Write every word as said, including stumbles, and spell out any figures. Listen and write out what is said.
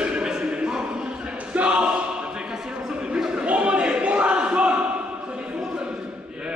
Go! One money, four rounds gone.